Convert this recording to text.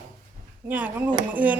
ยากนำลูกมื้ออื่น